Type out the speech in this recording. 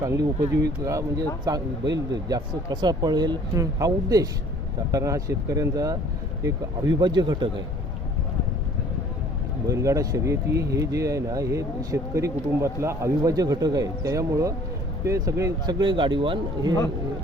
चांगली उपजीविका म्हणजे बैल जास्त कसा पळेल हा उद्देश, कारण हा शेतकऱ्यांचा एक अविभाज्य घटक आहे. बैलगाडा शर्यती हे जे आहे ना, हे शेतकरी कुटुंबातला अविभाज्य घटक आहे. त्याच्यामुळं ते सगळे सगळे गाडीवान हे.